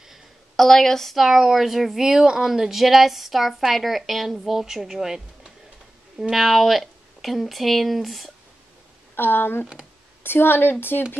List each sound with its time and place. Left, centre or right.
0.6 s a woman's voice: centre
9.1 s a woman's voice: left